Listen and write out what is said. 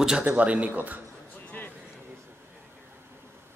বুঝাতে পারিনি কথা।